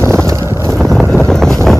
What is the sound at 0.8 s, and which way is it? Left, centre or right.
Wind noise, centre.